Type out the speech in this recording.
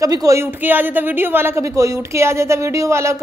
कभी कोई उठ के आ जाता वीडियो वाला, कभी कोई उठ के आ जाता वीडियो वाला।